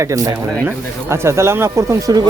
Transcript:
Item দেখাবেন না? আচ্ছা, তাহলে আমরা প্রথম শুরু।